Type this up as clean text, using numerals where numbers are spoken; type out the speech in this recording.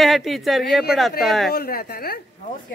है टीचर, ये पढ़ाता है। बोल रहा था ना।